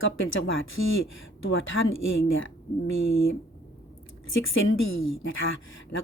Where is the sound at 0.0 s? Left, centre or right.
Left.